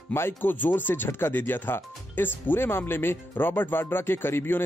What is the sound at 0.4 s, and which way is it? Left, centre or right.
Speech, left.